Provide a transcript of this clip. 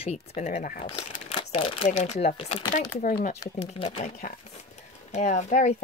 Treats when they're in the house. So they're going to love this. So thank you very much for thinking of my cats. They are very